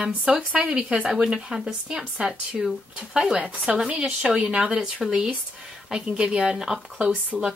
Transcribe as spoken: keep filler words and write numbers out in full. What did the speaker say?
I'm so excited because I wouldn't have had this stamp set to, to play with. So let me just show you now that it's released. I can give you an up-close look.